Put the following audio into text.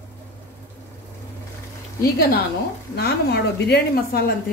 ಈಗ ನಾನು ಮಾಡುವ ಬಿರಿಯಾನಿ ಮಸಾಲ ಅಂತ.